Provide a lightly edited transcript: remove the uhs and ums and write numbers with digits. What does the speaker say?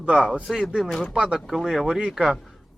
Да, оце єдиний випадок, коли аварійка.